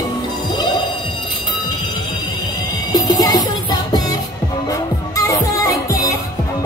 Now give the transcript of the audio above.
잔소리 stop it. 알아서 할게.